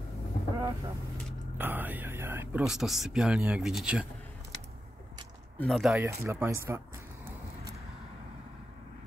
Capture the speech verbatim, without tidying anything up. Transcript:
Proszę. Ajajaj, prosto z sypialni, jak widzicie, nadaję dla Państwa.